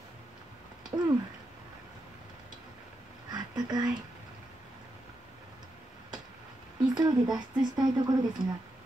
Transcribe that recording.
うん。あったかい。急いで脱出したいところですが。